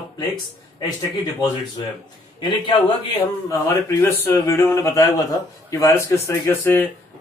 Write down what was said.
Plaques sticky deposits जो है। यानी क्या हुआ कि हम हमारे प्रीवियस वीडियो में बताया हुआ था कि वायरस किस तरीके से।